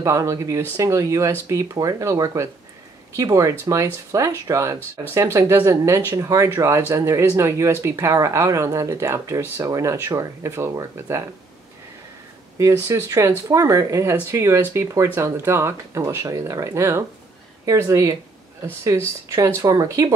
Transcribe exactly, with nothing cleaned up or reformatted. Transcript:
The bottom will give you a single U S B port. It'll work with keyboards, mice, flash drives. Samsung doesn't mention hard drives, and there is no U S B power out on that adapter, so we're not sure if it'll work with that. The ASUS Transformer, it has two U S B ports on the dock, and we'll show you that right now. Here's the ASUS Transformer keyboard.